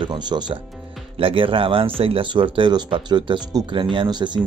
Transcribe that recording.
Vergonzosa. La guerra avanza y la suerte de los patriotas ucranianos es